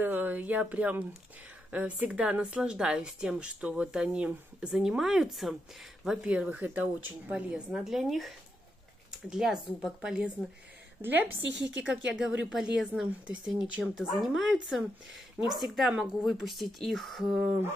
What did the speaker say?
Я прям всегда наслаждаюсь тем, что вот они занимаются. Во-первых, это очень полезно для них, для зубок полезно, для психики, как я говорю, полезно. То есть они чем-то занимаются. Не всегда могу выпустить их.